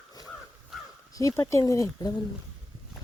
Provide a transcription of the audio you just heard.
ഈ പട്ടി എന്തിനാ ഇവിടെ വന്നു?